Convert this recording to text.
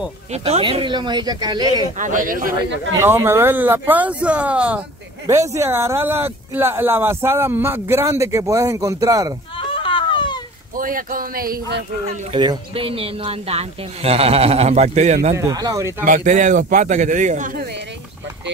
Entonces, Henry lo hemos dicho que aleje. A ver, No me duele la panza. Ve si agarra la basada más grande que puedes encontrar. Oiga, cómo me dijo el Julio. ¿Qué dijo? Veneno andante. Bacteria andante. Bacteria de dos patas, que te diga. A ver.